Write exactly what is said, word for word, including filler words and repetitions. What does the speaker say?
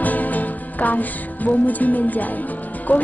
काश वो मुझे मिल जाए।